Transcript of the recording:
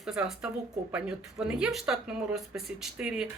Сказала, ставок Копань. От вони є в штатному розписі 4.